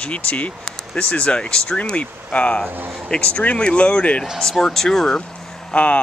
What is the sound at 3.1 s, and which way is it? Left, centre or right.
Speech, left.